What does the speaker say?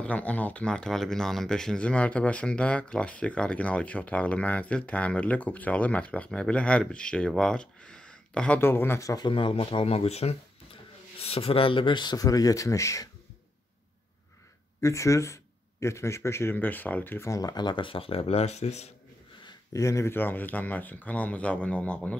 16 mərtəbəli binanın 5-ci mərtəbəsində klassik, orijinal 2 otaqlı mənzil, təmirli, kupçalı, mətbəx mebeli, hər bir şeyi var. Daha dolğun ətraflı məlumat almaq üçün 055 070 375 25 sayılı telefonla əlaqə saxlaya bilərsiniz. Yeni videolarımızı izləmək üçün kanalımıza abunə olmağı unutmayın.